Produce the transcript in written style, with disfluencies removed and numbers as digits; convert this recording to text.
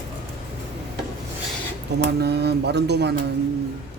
도마는 마른 도마는.